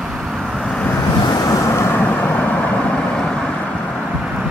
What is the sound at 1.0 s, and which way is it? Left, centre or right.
Vehicle, left.